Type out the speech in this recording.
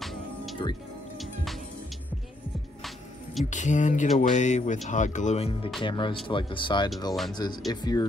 3. You can get away with hot gluing the cameras to like the side of the lenses if you're